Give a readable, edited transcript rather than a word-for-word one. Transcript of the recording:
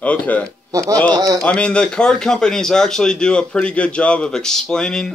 Okay. Well, I mean, the card companies actually do a pretty good job of explaining